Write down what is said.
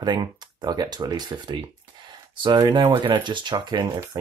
They'll get to at least 50. So now we're going to just chuck in everything.